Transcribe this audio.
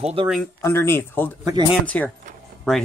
Hold the ring underneath. Put your hands here. Right.